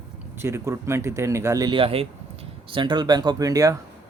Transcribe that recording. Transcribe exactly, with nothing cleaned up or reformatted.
ची रिक्रुटमेंट इथे निघालेली आहे. Central bank of India.